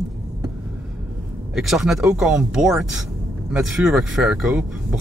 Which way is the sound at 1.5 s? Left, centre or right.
Centre.